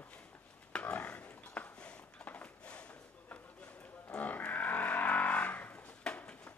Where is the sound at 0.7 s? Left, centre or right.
Left.